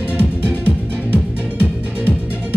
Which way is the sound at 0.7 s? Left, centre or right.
Left.